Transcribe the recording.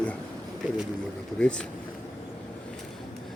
По ряду можна подивитися.